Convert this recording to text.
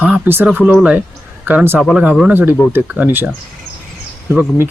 हा पिसारा फुलवलाय कारण सापाला घाबरवण्यासाठी बहुतेक. अनिशा, हे बघ मी.